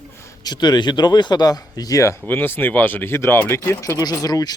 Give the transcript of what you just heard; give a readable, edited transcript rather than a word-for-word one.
4 гідровихода, є виносний важель гідравліки, що дуже зручно.